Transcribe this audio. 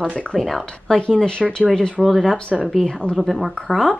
Closet clean out. Liking the shirt too, I just rolled it up so it would be a little bit more cropped.